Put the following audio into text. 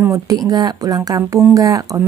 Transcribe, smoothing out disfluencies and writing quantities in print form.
Mudik nggak? Pulang kampung nggak? Komen.